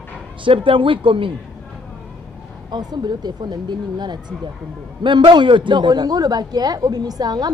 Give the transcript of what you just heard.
78 commune. Osombeli yo telefone na ndeni nga na tindi ya kombo. Mais mbongo yo otindaka. Donc olingi oloba ke obimisa nga.